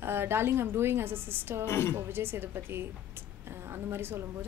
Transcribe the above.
Darling, I'm doing as a sister for Vijay Sethupathi, அந்த மாதிரி சொல்லும்போது.